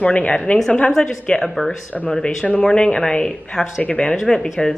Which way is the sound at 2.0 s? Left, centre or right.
Left.